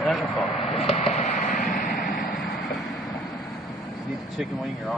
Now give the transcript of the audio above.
Need the chicken wing or